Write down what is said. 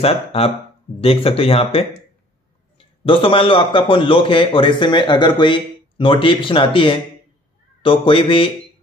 साथ आप देख सकते हो यहाँ पे। दोस्तों मान लो आपका फोन लॉक है और ऐसे में अगर कोई नोटिफिकेशन आती है तो कोई भी